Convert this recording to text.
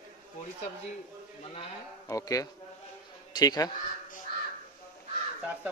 पूरी सब्जी बना है। ओके, ठीक है। साफ।